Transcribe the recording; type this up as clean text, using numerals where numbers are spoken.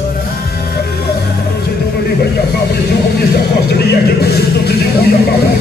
Para o jeito Oliveira, Fabrício Muniz da Costa, ele é representante de Cuiabá.